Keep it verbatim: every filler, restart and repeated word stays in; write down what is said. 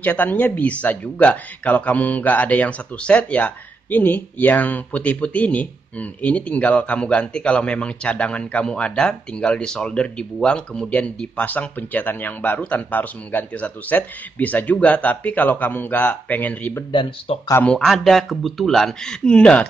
Pencetannya bisa juga. Kalau kamu nggak ada yang satu set ya ini yang putih-putih ini, hmm, ini tinggal kamu ganti kalau memang cadangan kamu ada, tinggal disolder, dibuang, kemudian dipasang pencetan yang baru tanpa harus mengganti satu set, bisa juga. Tapi kalau kamu nggak pengen ribet dan stok kamu ada kebetulan, nah.